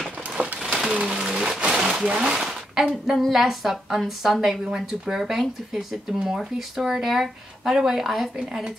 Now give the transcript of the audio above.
So yeah. And then last up, on Sunday we went to Burbank to visit the Morphe store there. By the way, I have been added